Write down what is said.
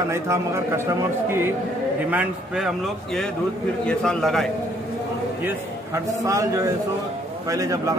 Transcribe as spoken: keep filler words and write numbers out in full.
नहीं था, मगर कस्टमर्स की डिमांड्स पे हम लोग ये दूध फिर ये साल लगाए। ये हर साल जो है सो पहले जब लगा।